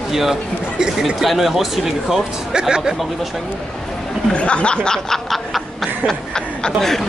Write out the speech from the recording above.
Hier mit drei neue Haustiere gekauft. Einmal kann man rüberschwenken.